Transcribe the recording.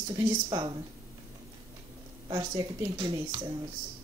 Będzie spawn. Patrzcie, jakie piękne miejsce. No.